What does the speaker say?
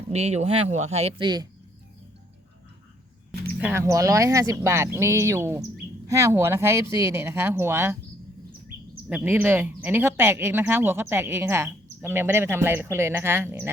มีอยู่5หัวค่ะ FC ค่ะหัว150 บาทมีอยู่5หัวนะคะ FC นี่นะคะ หัว แบบนี้เลย อันนี้เขาแตกเองนะคะ หัวเขาแตกเองค่ะป้าแมวไม่ได้ไปทำอะไรเขาเลยนะคะนี่นะ